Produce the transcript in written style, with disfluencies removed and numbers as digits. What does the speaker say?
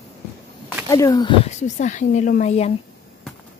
Aduh, susah ini lumayan.